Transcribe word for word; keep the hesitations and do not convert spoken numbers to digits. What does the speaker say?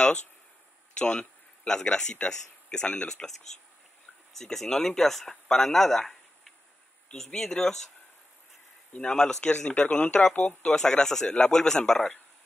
Son las grasitas que salen de los plásticos. Así que si no limpias para nada tus vidrios y nada más los quieres limpiar con un trapo, toda esa grasa se la vuelves a embarrar.